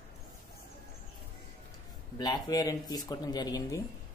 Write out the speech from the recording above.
Black variant తీసుకోవడం జరిగింది.